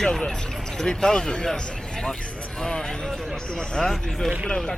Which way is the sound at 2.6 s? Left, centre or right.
Centre.